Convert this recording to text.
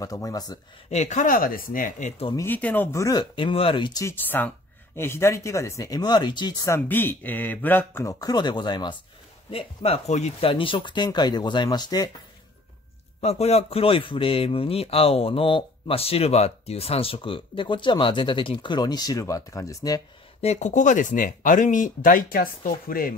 ばと思います。カラーがですね、右手のブルー MR113、左手がですね、MR113B、ブラックの黒でございます。で、まあ、こういった2色展開でございまして、まあ、これは黒いフレームに青の、まあ、シルバーっていう3色。で、こっちはまあ全体的に黒にシルバーって感じですね。で、ここがですね、アルミダイキャストフレーム。